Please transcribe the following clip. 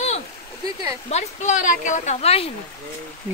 O que que é? Bora explorar aquela caverna?